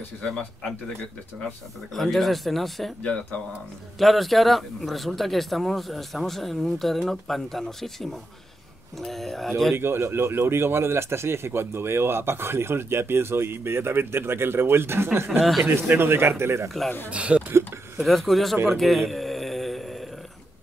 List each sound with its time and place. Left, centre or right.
0.2 s speech: centre
2.0 s speech: centre
3.0 s speech: centre
4.0 s speech: centre
9.8 s speech: right
17.1 s speech: centre
17.9 s speech: centre
18.7 s a sound: centre